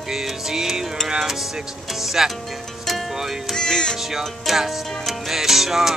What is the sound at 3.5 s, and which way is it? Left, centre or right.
Music, centre.